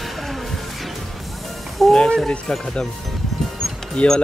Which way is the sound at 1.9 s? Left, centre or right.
Left.